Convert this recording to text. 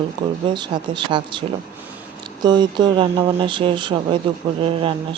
করবে, সাথে শাক ছিল। তো এই তো রান্নাবান্না শেষ, সবাই দুপুরের রান্না।